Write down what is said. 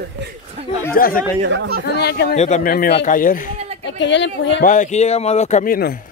Ya se cayeron. Yo también me iba a caer. Es que yo le empujé. Vaya, aquí llegamos a dos caminos.